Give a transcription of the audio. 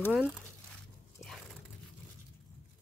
One. Yeah.